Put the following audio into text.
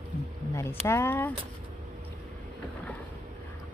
모나리자.